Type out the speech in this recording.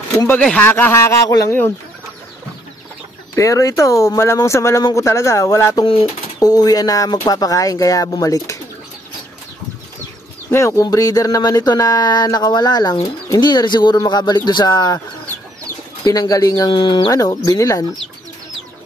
Kumbaga, haka-haka ko lang yun. Pero ito, malamang sa malamang ko talaga, wala tong uuwian na magpapakain kaya bumalik. Ngayon, kung breeder naman ito na nakawala lang, hindi na rin siguro makabalik doon sa pinanggalingang ano, binilan.